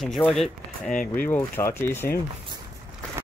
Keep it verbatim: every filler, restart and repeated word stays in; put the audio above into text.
Enjoyed it, and we will talk to you soon.